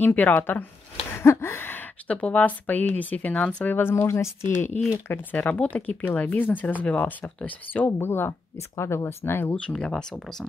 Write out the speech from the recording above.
Император. Чтобы у вас появились и финансовые возможности, и, как говорится, работа кипела, и бизнес развивался. То есть все было и складывалось наилучшим для вас образом.